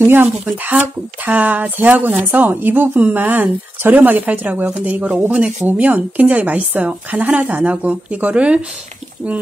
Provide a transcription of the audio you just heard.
중요한 부분 다 제하고 나서 이 부분만 저렴하게 팔더라고요. 근데 이걸 오븐에 구우면 굉장히 맛있어요. 간 하나도 안 하고 이거를.